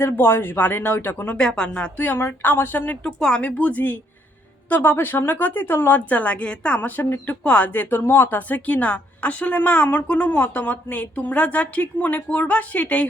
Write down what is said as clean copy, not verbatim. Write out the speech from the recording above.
বয়স বাড়ে না, ওইটা কোনো ব্যাপার না। তুই আমার আমার সামনে একটু ক, আমি বুঝি। তোর বাপের সামনে কতি তোর লজ্জা লাগে, তা আমার সামনে একটু ক যে তোর মত আছে কি না। আসলে মা, আমার কোনো মতামত নেই, তোমরা যা ঠিক মনে করবা সেটাই।